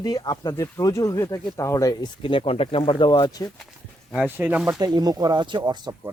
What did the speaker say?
যদি আপনাদের প্রয়োজন হয়ে থাকে তাহলে স্ক্রিনে কন্ট্যাক্ট নাম্বার দেওয়া আছে, সেই নাম্বারটা ইমো করা আছে, হোয়াটসঅ্যাপ করা।